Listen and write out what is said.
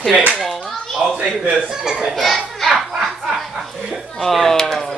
Okay, I'll take this, you'll take that. Oh.